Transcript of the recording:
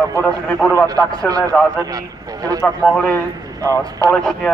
Podařit vybudovat tak silné zázemí, že by pak mohli společně.